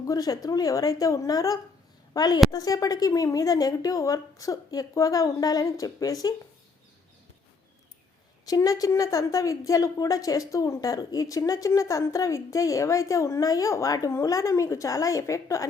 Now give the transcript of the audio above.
ముగ్గురు శత్రువులు ఎవరైతే ఉన్నారో వాళ్ళు ఎంతసేపటికి మీ మీద నెగిటివ్ వర్క్స్ ఎక్కువగా ఉండాలని చెప్పేసి చిన్న చిన్న తంత్ర విద్యలు కూడా చేస్తూ ఉంటారు. ఈ చిన్న చిన్న తంత్ర విద్య ఏవైతే ఉన్నాయో వాటి మూలాన మీకు చాలా ఎఫెక్ట్.